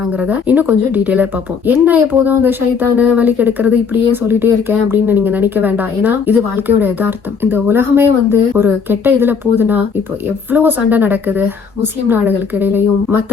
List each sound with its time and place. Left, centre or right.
0.2 s speech: right